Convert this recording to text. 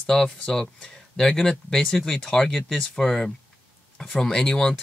Stuff. So they're gonna basically target this from anyone.